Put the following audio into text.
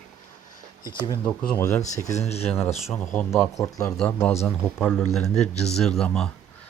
2009 model 8. jenerasyon Honda Accord'larda bazen hoparlörlerinde cızırdama.